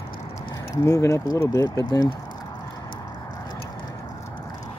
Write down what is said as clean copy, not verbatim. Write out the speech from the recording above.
Moving up a little bit, but then